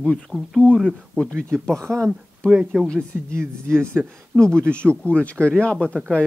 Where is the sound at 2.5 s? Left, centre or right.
Centre.